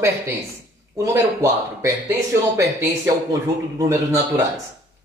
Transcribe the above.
Pertence. O número 4 pertence ou não pertence ao conjunto dos números naturais?